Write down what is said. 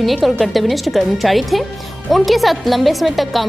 नेक और कर्तव्यनिष्ठ कर्मचारी थे। उनके साथ लंबे समय तक काम।